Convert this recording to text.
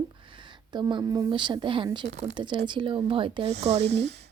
তো মাম্মামের সাথে হ্যান্ডশেক করতে চাইছিল, ভয়তে আর করেনি।